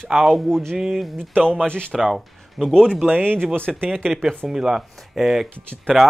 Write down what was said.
Algo de tão magistral. No Gold Blend você tem aquele perfume lá que te traz.